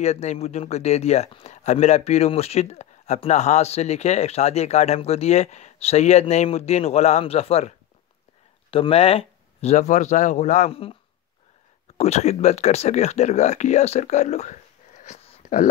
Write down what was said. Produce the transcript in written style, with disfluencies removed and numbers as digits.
नईमुद्दीन को दे दिया। अब मेरा पीर मुर्शिद अपना हाथ से लिखे एक शादी कार्ड हमको दिए, सैयद नईमुद्दीन ग़ुलाम ज़फ़र। तो मैं ज़फ़र साहब ग़ुलाम हूँ, कुछ खिदमत कर सके दरगाह की या सरकार लोग। अल्लाह।